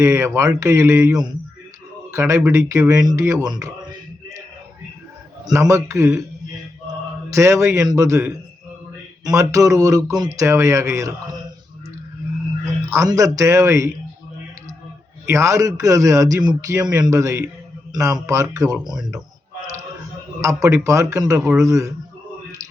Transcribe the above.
வாழ்க்கையிலேயும் கடைபிடிக்க வேண்டிய ஒன்று. நமக்கு தேவை என்பது மற்றொருவருக்கும் தேவையாக இருக்கும். அந்த தேவை யாருக்கு அது அதிமுக்கியம் என்பதை நாம் பார்க்க வேண்டும். அப்படி பார்க்கின்ற பொழுது.